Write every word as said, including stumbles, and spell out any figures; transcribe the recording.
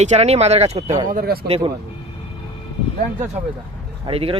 এই চারা নিয়ে মাদার গাছ করতে পারবে। মাদার গাছ করতে দেখুন। পারবে। ল্যাংচা সবেদা। আর এদিকে।